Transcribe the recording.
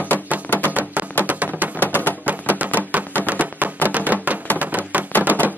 (no speech)